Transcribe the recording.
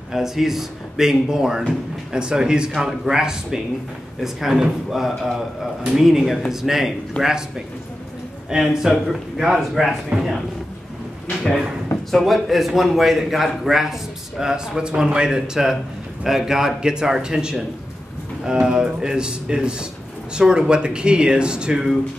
As he's being born. And so he's kind of grasping is kind of a meaning of his name, grasping. And so God is grasping him. Okay, so what is one way that God grasps us? What's one way that God gets our attention? Is sort of what the key is to